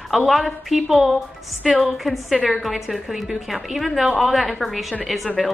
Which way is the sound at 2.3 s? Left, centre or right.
Left.